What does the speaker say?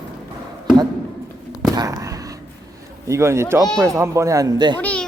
핫, 타. 이건 이제 점프해서 한 번 해야 하는데. 우리.